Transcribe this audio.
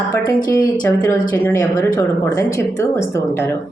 అప్పటి నుంచి చవితి రోజు చంద్రుని ఎవ్వరూ చూడకూడదని చెప్తూ వస్తూ ఉంటారు.